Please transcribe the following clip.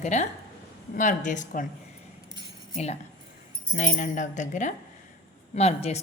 దగ్గర మార్క్ చేసుకోండి. ఇలా 9.5 దగ్గర మార్క్ చేసుకోండి.